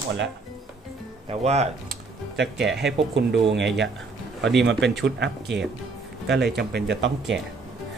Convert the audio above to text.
หมดแล้ว แต่ว่า จะแกะให้พวกคุณดูไงยะพอดีมันเป็นชุดอัปเกรด ก็เลยจำเป็นจะต้องแกะ